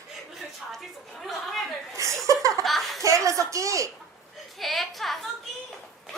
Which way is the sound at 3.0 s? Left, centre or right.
Right.